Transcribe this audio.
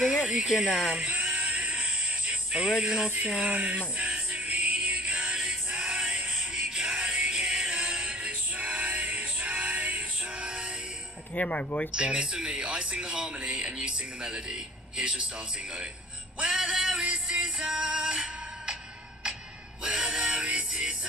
You can original sound. You might. I can hear my voice better. Sing this with me. I sing the harmony and you sing the melody. Here's your starting note. Where there is desire, where there is desire.